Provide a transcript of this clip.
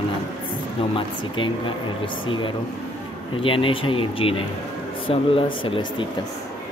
Nomatsigenga, el Resígaro, el Yanesha y el Gine. Son las celestitas.